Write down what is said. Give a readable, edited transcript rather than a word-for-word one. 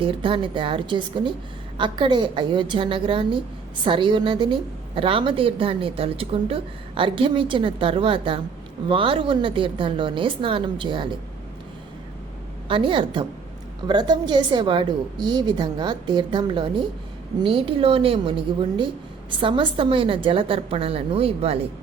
తీర్థాన్ని తయారు చేసుకుని అక్కడే అయోధ్య నగరాన్ని, సరయూ నదిని, రామతీర్థాన్ని తలుచుకుంటూ అర్ఘ్యమిచ్చిన తరువాత వారు ఉన్న తీర్థంలోనే స్నానం చేయాలి అని అర్థం. వ్రతం చేసేవాడు ఈ విధంగా తీర్థంలోని నీటిలోనే మునిగి ఉండి సమస్తమైన జలతర్పణలను ఇవ్వాలి.